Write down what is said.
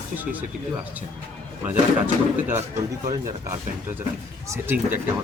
সেই সেটে কেউ আসছেন না। মানে যারা কাজ করতে, যারা তৈরি করেন, যারা কার্পেন্টার, যারা সেটিং যাকে।